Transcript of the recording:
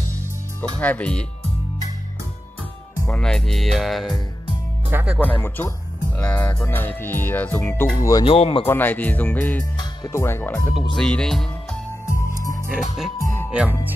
Cũng hai vỉ. Con này thì khác cái con này một chút, là con này thì dùng tụ nhôm, mà con này thì dùng cái tụ này gọi là cái tụ gì đây? Em.